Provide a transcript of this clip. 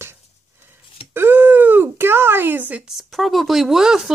Ooh, guys, it's probably worthless.